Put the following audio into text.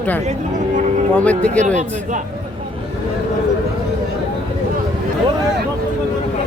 কমের দিকে রয়েছে।